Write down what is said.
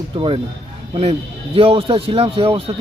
উঠতে পারেনি, মানে যে অবস্থায় ছিলাম সেই অবস্থা।